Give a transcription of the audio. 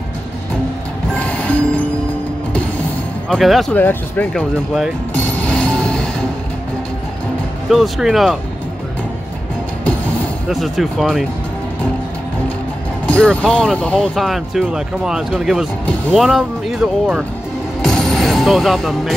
Okay, that's where the extra spin comes in play. Fill the screen up. This is too funny. We were calling it the whole time too. Like, come on, it's gonna give us one of them either or. And it throws out the